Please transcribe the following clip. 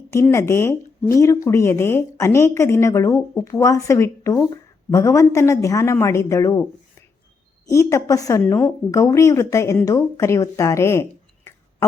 ತಿನ್ನದೆ, ನೀರು ಕುಡಿಯದೆ ಅನೇಕ ದಿನಗಳು ಉಪವಾಸವಿಟ್ಟು ಭಗವಂತನ ಧ್ಯಾನ ಮಾಡಿದ್ದಳು. ಈ ತಪಸ್ಸನ್ನು ಗೌರಿ ವ್ರತ ಎಂದು ಕರೆಯುತ್ತಾರೆ.